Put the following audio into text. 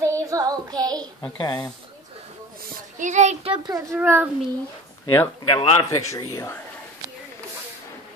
Okay. Okay. You take the picture of me. Yep, got a lot of picture of you.